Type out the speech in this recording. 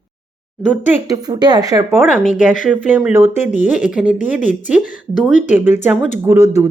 দুধটা একটু ফুটে আসার পর আমি গ্যাসের ফ্লেম লোতে দিয়ে এখানে দিয়ে দিচ্ছি 2 টেবিল চামচ গুঁড়ো দুধ।